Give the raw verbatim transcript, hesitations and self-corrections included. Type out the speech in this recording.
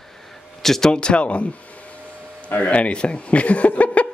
Just don't tell him Okay. anything.